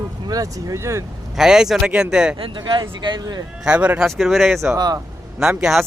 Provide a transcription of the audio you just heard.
খাই আইছো নাকি এনতে? খাই পরে ঠাস করে বেড়ে গেছো। নাম কি?